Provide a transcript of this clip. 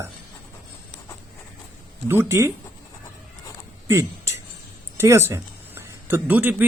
দুটি পিঠ, ঠিক আছে? তো দুটি।